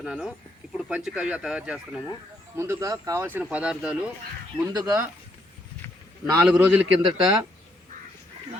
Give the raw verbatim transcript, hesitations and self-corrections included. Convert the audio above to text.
ఇప్పుడు పంచగవ్య తయారు చేస్తున్నాము. ముందుగా కావాల్సిన పదార్థాలు, ముందుగా నాలుగు రోజుల కిందట.